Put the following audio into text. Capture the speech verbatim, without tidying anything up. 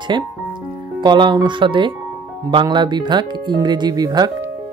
কলা অনুষদে বাংলা বিভাগ, ইংরেজি বিভাগ।